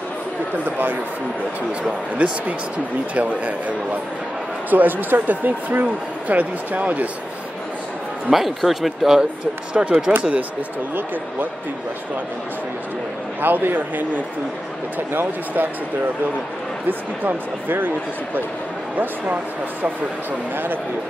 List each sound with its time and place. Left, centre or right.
0.7 s speech: right
1.8 s a man's voice: right
8.3 s speech: centre
9.8 s a man's voice: centre
13.4 s speech: right
17.2 s speech: right
20.5 s speech: right